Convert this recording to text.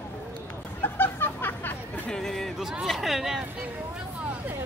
ねえねえ、どうしたどうした。